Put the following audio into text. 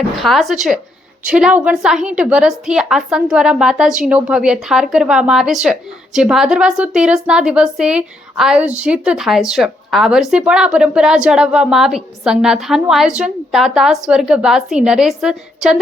ખાસ છે. છેલ્લા 59 વર્ષથી આ સંઘ દ્વારા માતાજીનો ભવ્ય થાર કરવામાં આવે છે, જે ભાદરવા સુદ તેરસના દિવસે આયોજિત થાય છે. આ વર્ષે પણ આ પરંપરા જાળવવામાં આવી. સંઘના થાનનું આયોજન દાતા સ્વર્ગવાસી નરેશ ચંદ્ર.